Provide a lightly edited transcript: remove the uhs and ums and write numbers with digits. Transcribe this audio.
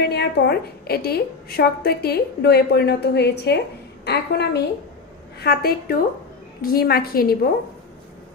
নেওয়ার পর এটি শক্ত একটি ডোয়ে পরিণত হয়েছে। এখন আমি হাতে একটু ঘি মাখিয়ে নিব।